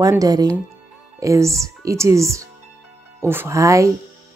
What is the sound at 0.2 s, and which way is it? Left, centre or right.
Speech, right.